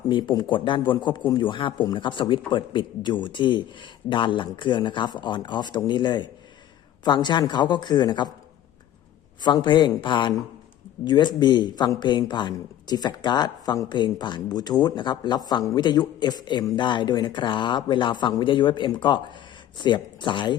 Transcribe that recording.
มีปุ่มกดด้านบนควบคุมอยู่ 5 ปุ่มนะครับ สวิตช์เปิดปิดอยู่ที่ด้านหลังเครื่องนะครับ on off ตรงนี้เลย ฟังก์ชันเขาก็คือนะครับ ฟังเพลงผ่าน USB ฟังเพลงผ่าน t f a t card ฟังเพลงผ่านบลูทูธนะครับ รับฟังวิทยุ FM ได้ด้วยนะครับ เวลาฟังวิทยุ FM ก็เสียบสาย